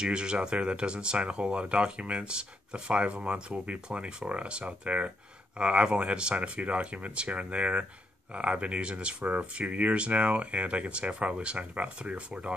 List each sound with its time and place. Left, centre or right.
0.0 s speech: centre